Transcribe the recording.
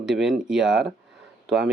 দিবেন ইয়ার। তো আমি।